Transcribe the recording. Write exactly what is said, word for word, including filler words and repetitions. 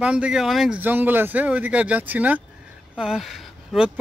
বাম দিকে অনেক জঙ্গল আছে, ওইদিকে আর যাচ্ছি না। রোদ।